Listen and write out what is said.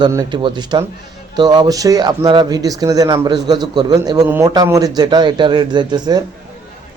ধরনের একটি প্রতিষ্ঠান। তো অবশ্যই আপনারা ভিডিও স্ক্রিনে যে নাম্বারে যোগাযোগ করবেন। এবং মোটা মরিচ যেটা, এটা রেট যাইতেছে।